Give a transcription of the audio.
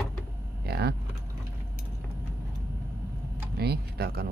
Ya. Nih kita akan